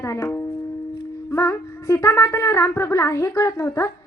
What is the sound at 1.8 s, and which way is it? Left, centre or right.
Speech, left.